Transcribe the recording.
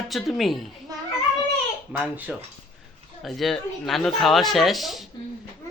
খাচ্ছ তুমি? মাংস। ওই যে নানু খাওয়া শেষ।